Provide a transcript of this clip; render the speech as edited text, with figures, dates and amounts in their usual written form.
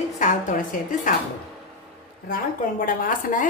சாதத்தோட சேர்த்து சாப்பிடுவோம். இறால் குழம்போட வாசனை.